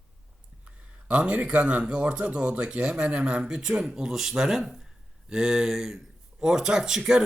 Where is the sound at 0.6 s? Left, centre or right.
Right.